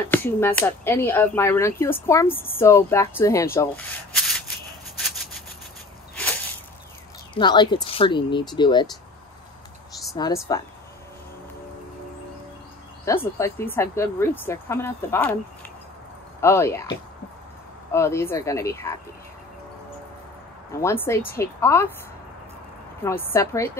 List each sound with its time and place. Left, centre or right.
0.1 s speech: centre
4.9 s a sound: centre
7.3 s speech: centre
10.1 s speech: centre
13.0 s speech: centre
16.3 s speech: centre
17.9 s speech: centre
20.8 s speech: centre
23.0 s speech: centre